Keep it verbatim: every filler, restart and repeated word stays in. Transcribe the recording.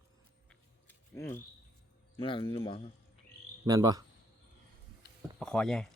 อืมเมื่อนั้นนี่หมอ แม่นบ่ ปลาคอแย่